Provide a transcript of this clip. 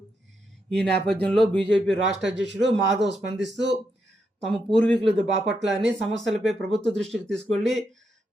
ఈ నేపథ్యంలో బీజేపీ రాష్ట్ర అధ్యక్షుడు మాధవ్ స్పందిస్తూ తమ పూర్వీకులది బాపట్ల అని, సమస్యలపై ప్రభుత్వ దృష్టికి తీసుకువెళ్లి